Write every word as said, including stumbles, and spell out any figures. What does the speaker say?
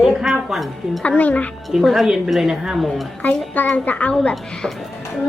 กินข้าวก่อนกิน แป๊บนึงนะ กินข้าวเย็นไปเลยนะห้าโมงอะ ใครกำลังจะเอาแบบ